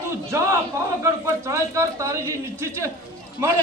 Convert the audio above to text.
તું જા, પાવાગઢ પર ચડાઈ કર, તારી જે નીચે છે મારે.